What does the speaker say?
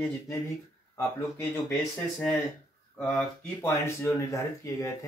जितने भी आप लोग के जो बेसेस हैं, की पॉइंट्स जो निर्धारित किए गए थे।